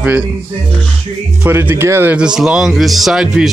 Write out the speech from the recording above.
Put it together. This side piece.